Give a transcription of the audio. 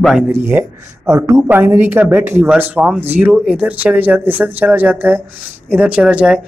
Binary है और 2 binary का bit reverse form 0 इधर चले जाते, इधर चला जाता है, इधर चला जाए।